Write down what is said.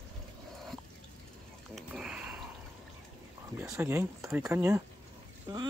Luar biasa, geng, tarikannya.